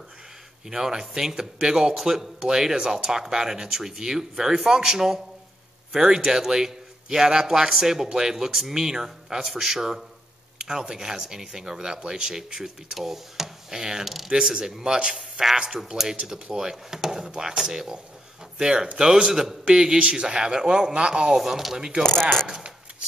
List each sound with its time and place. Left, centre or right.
0.7 s speech: centre
14.0 s speech: centre
14.3 s speech: centre
16.5 s speech: centre
21.4 s speech: centre
21.7 s speech: centre